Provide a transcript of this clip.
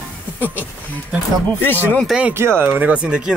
Tem que tá bufando. Ixi, não tem aqui, ó, o negocinho daqui.